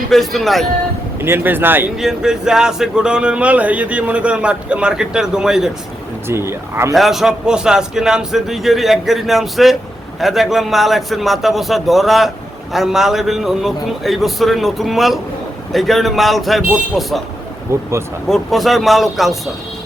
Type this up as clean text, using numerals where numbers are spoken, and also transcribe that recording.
Page তো নাই। Indian page নাই। ইন্ডিয়ান পেজ যা আছে গোডাউনের মাল, এই দিয়ে মনে করেন মার্কেটটার দমাই রাখছে। জি। হ্যাঁ, সব পচা। আজকে নামছে দুই গাড়ি, এক গাড়ি নামছে। হ্যাঁ, দেখলাম মাল একসের মাথা বসা ধরা, আর মাল এবার নতুন, এই বছরের নতুন মাল, এই কারণে মাল থায় বোট পচা। বোট পচা। বোট পচার মাল ও কালসা।